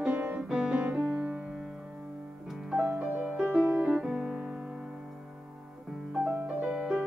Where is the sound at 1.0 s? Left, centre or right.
Right.